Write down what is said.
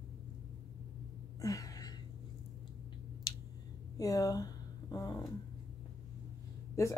Yeah. This